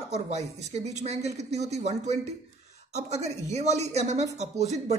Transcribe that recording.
और वाई, इसके बीच में एंगल कितनी होती है? 120। अब अगर ये वाली एमएमएफ अपोजिट।